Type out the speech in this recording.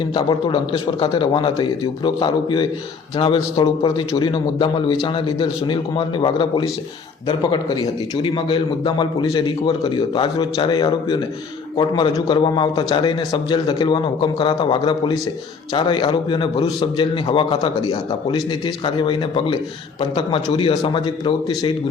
Team તાબડતોડ Ankleshwar ખાતે રવાના થઈ હતી. ઉપરોક્ત આરોપીઓએ જણાવેલ સ્થળ ઉપરથી ચોરીનો મુદ્દામાલ વેચાણે લીધેલ સુનિલ કુમારની વાગરા પોલીસે ધરપકડ કરી હતી. ચોરીમાં ગયેલ મુદ્દામાલ પોલીસે રિકવર કર્યો હતો. આજરોજ ચારેય આરોપીઓને કોર્ટમાં રજૂ કરવામાં આવતા ચારેયને સબજેલ ધકેલવાનો હુકમ કરાતા વાગરા પોલીસે ચારેય આરોપીઓને ભરૂચ સબજેલની હવાખાતા કર્યા હતા. પોલીસની તેજ કાર્યવાહીને પગલે પંથકમાં ચોરી, અસામાજિક પ્રવૃત્તિ સહિત.